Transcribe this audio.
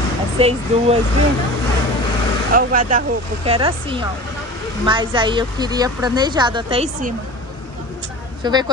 Vocês duas, viu? Ó o guarda-roupa, eu quero assim, ó. Mas aí eu queria planejado até em cima. Deixa eu ver.